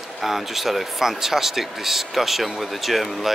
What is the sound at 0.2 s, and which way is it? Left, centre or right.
Speech, centre.